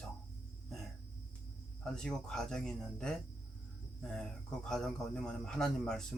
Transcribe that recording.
예. 반드시 그 과정이 있는데, 예, 그 과정 가운데 뭐냐면 하나님 말씀.